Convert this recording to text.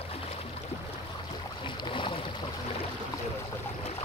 (no speech)